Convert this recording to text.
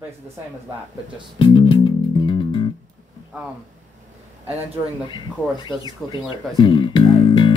Basically the same as that, but just and then during the chorus it does this cool thing where it goes A.